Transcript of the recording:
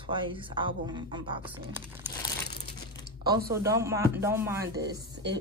Twice album unboxing. Also, don't mind this.